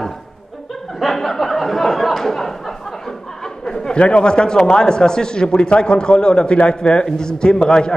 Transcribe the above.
Vielleicht auch was ganz Normales, rassistische Polizeikontrolle oder vielleicht wer in diesem Themenbereich